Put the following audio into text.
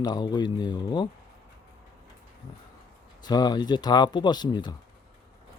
나오고 있네요. 자, 이제 다 뽑았습니다.